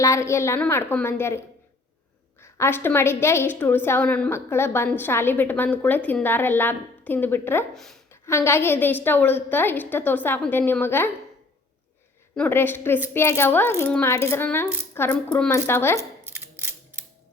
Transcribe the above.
ಎಲ್ಲನೂ ಮಾಡ್ಕೊಂಬಂದೆ ರೀ. ಅಷ್ಟು ಮಾಡಿದ್ದೆ, ಇಷ್ಟು ಉಳ್ಸ್ಯಾವ ನನ್ನ ಮಕ್ಳು. ಬಂದು ಶಾಲೆ ಬಿಟ್ಟು ಬಂದ ಕೂಡ ತಿಂದಾರೆಲ್ಲ, ತಿಂದುಬಿಟ್ರೆ. ಹಾಗಾಗಿ ಇದು ಇಷ್ಟ ಉಳ್ತ, ಇಷ್ಟ ತೋರ್ಸಾಕುಂತೇನೆ ನಿಮಗೆ. ನೋಡ್ರಿ ಎಷ್ಟು ಕ್ರಿಸ್ಪಿ ಆಗ್ಯಾವ. ಹಿಂಗೆ ಮಾಡಿದ್ರನ ಕರ್ಮ್ ಕ್ರುಮ್ ಅಂತಾವ.